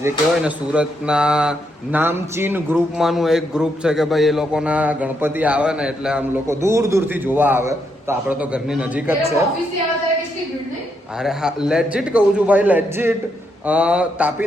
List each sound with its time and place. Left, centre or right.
0.0 s speech: centre
11.2 s speech: centre